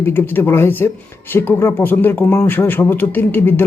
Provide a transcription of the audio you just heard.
বিজ্ঞপ্তিতে বলা হয়েছে, শিক্ষকরা পছন্দের ক্রমানুসারে সর্বোচ্চ 3টি বিদ্যালয়।